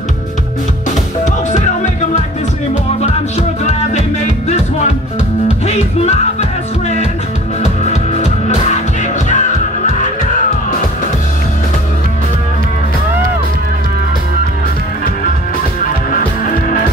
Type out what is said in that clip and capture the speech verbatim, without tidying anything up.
Folks, they don't make them like this anymore, but I'm sure glad they made this one. He's my best friend, Magic John Randolph.